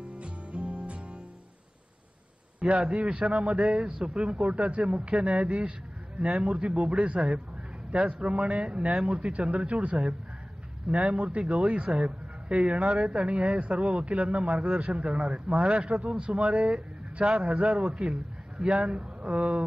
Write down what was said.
या अधिवेशनामध्ये सुप्रीम कोर्टाचे मुख्य न्यायाधीश न्यायमूर्ती बोबडे साहेब, त्याचप्रमाणे न्यायमूर्ती चंद्रचूड साहेब, न्यायमूर्ती गवई साहेब हे येणार आहेत आणि हे सर्व वकिलांना मार्गदर्शन करणार आहेत. महाराष्ट्रातून सुमारे 4000 वकील या